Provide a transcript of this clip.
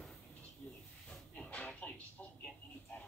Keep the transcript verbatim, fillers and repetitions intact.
I mean, just really, really, I mean, I tell you, it just doesn't get any better.